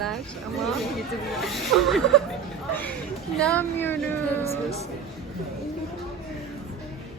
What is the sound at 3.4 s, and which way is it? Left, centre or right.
Speech, centre.